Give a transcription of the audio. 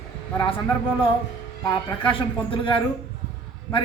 మరి ఆ సందర్భంలో ఆ ప్రకాశం పంతులు గారు మరి.